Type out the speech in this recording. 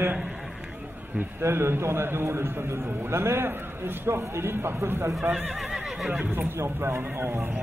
Tel Tornado, le cheval de Zorro. La mère, Escorte Elite par Coastal Pass, c'est une sortie en plat en